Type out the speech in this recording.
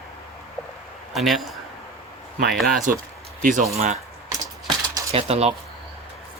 อันเนี้ย ใหม่ล่าสุดที่ส่งมา แคตตาล็อก